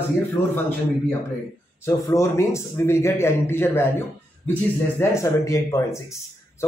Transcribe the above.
Here floor function will be applied. So floor means we will get an integer value which is less than 78.6. So